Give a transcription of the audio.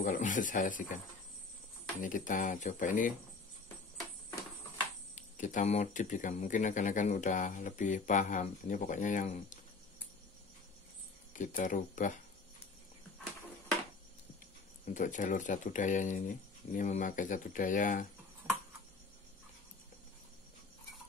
Kalau menurut saya sih kan. Ini kita coba, ini kita modif ya kan. Mungkin rekan-rekan udah lebih paham. Ini pokoknya yang kita rubah untuk jalur catu dayanya ini. Ini memakai catu daya.